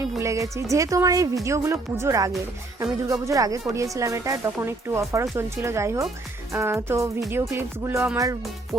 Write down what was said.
ভুলে গেছি। যেহেতু আমার এই ভিডিওগুলো পুজোর আগের, আমি দুর্গাপুজোর আগে করিয়েছিলাম এটা, তখন একটু অফারও চলছিল। যাই হোক, তো ভিডিও ক্লিপসগুলো আমার।